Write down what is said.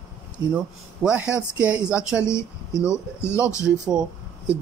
Where healthcare is actually, luxury for a